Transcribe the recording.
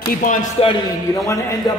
Keep on studying. You don't want to end up